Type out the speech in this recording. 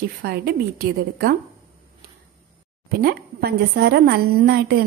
സ്റ്റിഫായിട്ട് beat ചെയ്തെടുക്കാം. പിന്നെ പഞ്ചസാര നന്നായിട്ട്